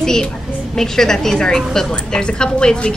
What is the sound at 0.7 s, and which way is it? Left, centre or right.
A woman's voice, centre.